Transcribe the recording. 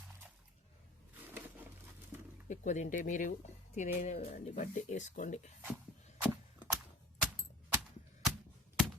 ఎక్కువ తింటే మీరు తినేదాన్ని బట్టి వేసుకోండి.